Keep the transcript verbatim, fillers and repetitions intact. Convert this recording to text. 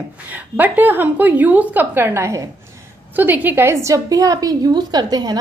But हमको use कब करना है? तो देखिए गाइस, जब भी आप ये यूज़ करते हैं ना।